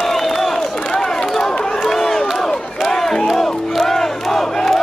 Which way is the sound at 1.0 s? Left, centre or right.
Centre.